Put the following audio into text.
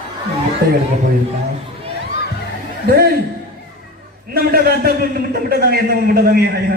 முட்டை எடுக்க போயிருக்கான். டேய், இந்த முட்டை தான், இந்த முட்டை தாங்க, இந்த முட்டை தாங்க. ஐயா.